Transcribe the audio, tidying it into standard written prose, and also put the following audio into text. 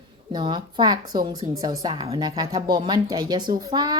เนาะฝากส่งถึงสาวๆนะคะ ถ้าบ่มั่นใจอย่าสู้ฟ้า